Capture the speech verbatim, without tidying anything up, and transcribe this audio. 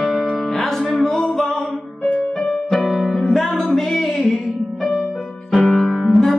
As we move on, remember me. Remember.